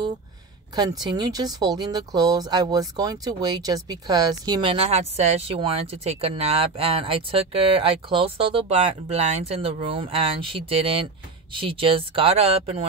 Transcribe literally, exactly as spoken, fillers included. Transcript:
Continue just folding the clothes. I was going to wait just because Jimena had said she wanted to take a nap, and I took her. I closed all the blinds in the room and she didn't. She just got up and went.